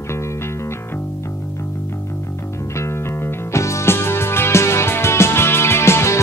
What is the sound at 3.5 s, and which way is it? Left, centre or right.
Music, left.